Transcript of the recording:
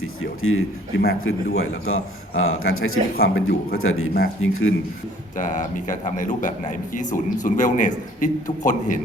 สีเขียวที่มากขึ้นด้วย แล้วก็ การใช้ชีวิตความเป็นอยู่ก็จะดีมากยิ่งขึ้น จะมีการทำในรูปแบบไหนเมื่อกี้ศูนย์ wellness ที่ทุกคนเห็น